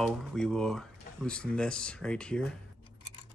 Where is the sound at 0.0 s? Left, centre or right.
Centre.